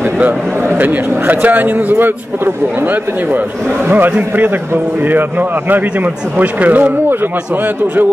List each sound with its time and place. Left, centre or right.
0.0 s a man's voice: right